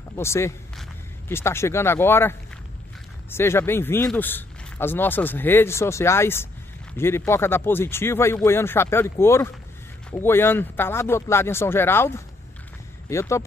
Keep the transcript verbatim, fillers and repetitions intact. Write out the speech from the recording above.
Você que está chegando agora, seja bem-vindos às nossas redes sociais, Jeripoca da Positiva e o Goiano Chapéu de Couro. O Goiano tá lá do outro lado em São Geraldo. E eu tô